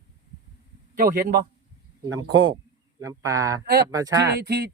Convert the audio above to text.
เจ้าเห็นบ่ น้ำโคก น้ำปลา เออ ธรรมชาติ ที่